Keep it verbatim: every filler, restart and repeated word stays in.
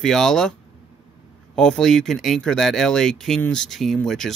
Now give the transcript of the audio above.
Fiala, hopefully you can anchor that L A Kings team, which is